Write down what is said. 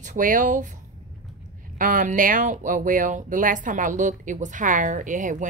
12. Now, well, the last time I looked, it was higher. It had went